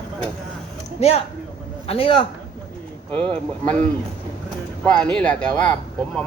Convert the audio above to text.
เนี่ย อันนี้เหรอ เออ มันก็อันนี้แหละ แต่ว่าผมเอา